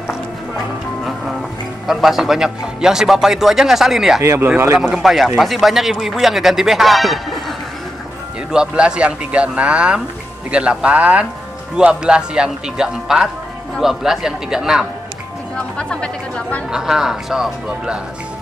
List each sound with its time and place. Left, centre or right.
1.9 s a man's voice: centre
4.2 s speech: right
4.7 s a man's voice: centre
8.5 s a man's voice: centre
15.5 s speech: centre
16.7 s speech: centre